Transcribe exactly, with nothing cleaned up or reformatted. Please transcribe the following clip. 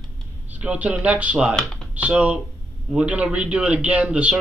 Let's go to the next slide. So we're gonna redo it again. The